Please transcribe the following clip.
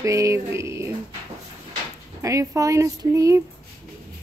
Baby. Are you falling asleep?